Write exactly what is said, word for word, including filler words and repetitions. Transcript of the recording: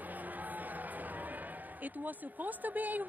It was supposed to be a